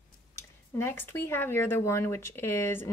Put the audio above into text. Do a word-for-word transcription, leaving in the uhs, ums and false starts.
Next we have You're the One, which is